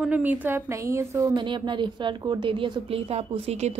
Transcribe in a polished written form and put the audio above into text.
Phone में Meesho app नहीं है, सो मैंने अपना रेफरल कोड दे दिया, सो प्लीज़ आप उसी के थ्रू।